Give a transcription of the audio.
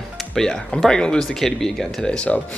But yeah, I'm probably gonna lose to KDB again today, so.